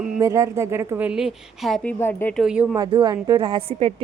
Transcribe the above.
Mirror దగ్గరకు వెళ్ళి "Happy birthday to you Madhu" అంటూ రాసి పెట్టి.